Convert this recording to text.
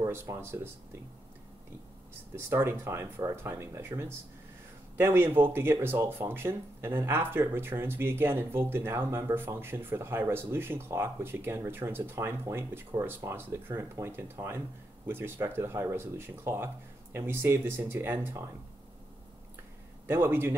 Corresponds to the starting time for our timing measurements. Then we invoke the getResult function, and then after it returns, we again invoke the now member function for the high resolution clock, which again returns a time point, which corresponds to the current point in time with respect to the high resolution clock, and we save this into end time. Then what we do